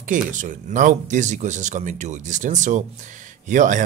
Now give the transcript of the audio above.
Okay, so now these equations come into existence. So here I have